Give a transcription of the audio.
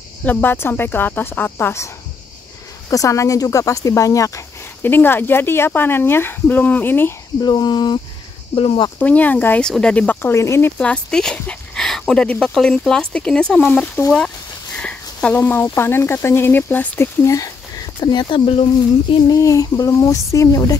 Lebat sampai ke atas-atas. Kesananya juga pasti banyak. Jadi nggak jadi ya panennya, belum waktunya guys. Udah dibekelin ini plastik. Udah dibekelin plastik ini sama mertua. Kalau mau panen katanya ini plastiknya. Ternyata belum musim. Ya udah.